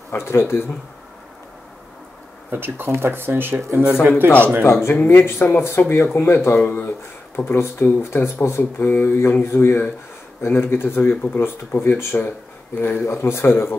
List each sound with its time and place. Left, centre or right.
0.1 s speech: left
2.5 s speech: right
3.5 s speech: right
4.2 s speech: right
5.0 s speech: left
13.1 s speech: left